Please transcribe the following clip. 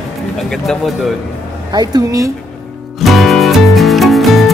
Ang ganda mo doon. Hi, Tumi!